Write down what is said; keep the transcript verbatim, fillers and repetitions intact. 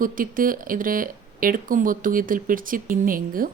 ಕುತ್ತಿತ್ತು ಇದ್ರೆ ಎಡ್ಕೊಂಬೊತ್ತು ಇದ್ರಲ್ಲಿ ಪಿಡ್ಚಿ ಇನ್ನೆಂಗ್.